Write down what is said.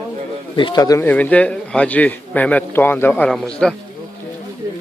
Miktat'ın evinde Hacı Mehmet Doğan da aramızda.